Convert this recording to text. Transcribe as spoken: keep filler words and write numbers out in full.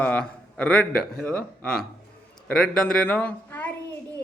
Red ಯಾವುದು? ಹಾಂ, red ಅಂದ್ರೇನು? R E D.